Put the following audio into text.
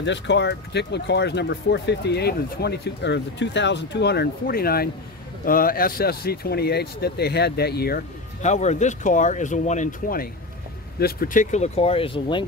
This car, particular car, is number 458 of the 22 or the 2,249 SS Z28s that they had that year. However, this car is a 1 in 20. This particular car is a